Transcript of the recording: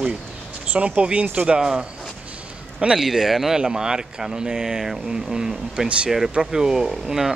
Sono un po' vinto da... Non è l'idea, non è la marca, non è un pensiero, è proprio una.